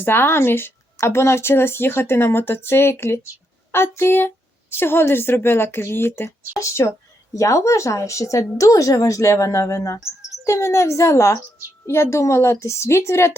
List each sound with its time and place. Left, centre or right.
0.0 s a woman's voice: left